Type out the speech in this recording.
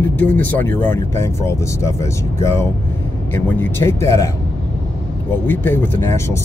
Doing this on your own, you're paying for all this stuff as you go. And when you take that out, what we pay with the National